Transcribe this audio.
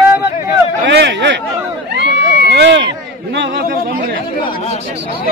ಏ ಏ.